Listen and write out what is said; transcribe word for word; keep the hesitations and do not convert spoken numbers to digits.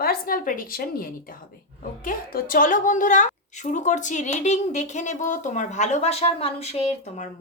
Personal prediction নিয়ে নিতে হবে। ওকে, তো চলো বন্ধুরা, শুরু করছি রিডিং। দেখে নেব তোমার ভালোবাসার মানুষের, তোমার।